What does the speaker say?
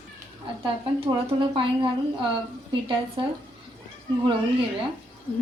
आता आपण थोडं थोडं पाणी घालून पिठाचं घोळवून घेऊया.